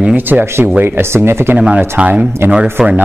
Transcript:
You need to actually wait a significant amount of time in order for enough